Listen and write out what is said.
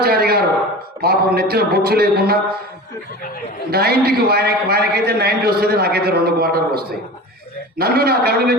చారి గారు పాపం నెత్తిన బొచ్చు లేకుండా 90కి ఆయనకైతే 90 వస్తుంది, నాకైతే 2 క్వార్టర్లు వస్తాయి. నన్ను నా కళ్ళు.